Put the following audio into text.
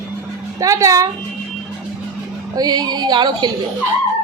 Tata. ওই এই আরও খেলবে।